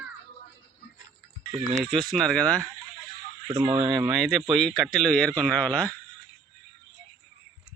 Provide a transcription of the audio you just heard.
ఇప్పుడు మీరు చూస్తున్నారు కదా, ఇప్పుడు మేమైతే పోయి కట్టెలు ఏరుకొని రావాలా.